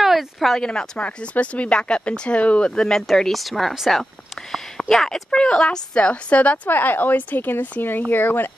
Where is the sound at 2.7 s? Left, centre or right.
Centre.